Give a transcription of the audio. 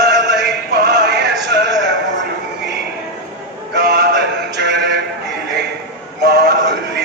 പായസമൊരുങ്ങി കാതഞ്ചരക്കിലെ മാധുര്യ.